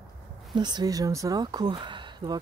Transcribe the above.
Na svežem zraku, 2.